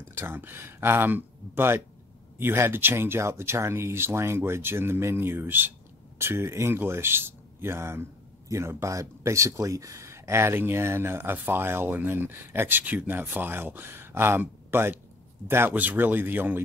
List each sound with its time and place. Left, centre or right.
0.1 s a man's voice: right